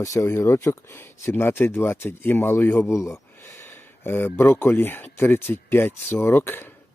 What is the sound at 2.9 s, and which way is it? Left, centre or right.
Speech, left.